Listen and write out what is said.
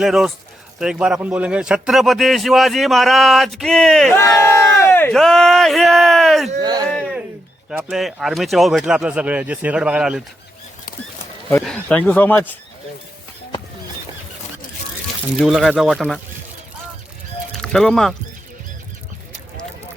दोस्त, तो एक बार अपन बोलेंगे, छत्रपती शिवाजी महाराज की जय हिंद. तर आपले आर्मीचे भाऊ भेटले आपल्या सगळे, जे सिंहगड बघायला आलेत. Thank you so much. जीवला काय जाऊ वाटना. चलो मा.